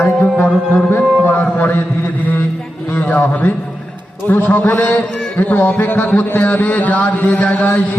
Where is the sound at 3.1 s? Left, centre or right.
Left.